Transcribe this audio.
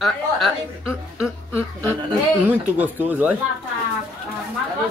Muito gostoso, olha.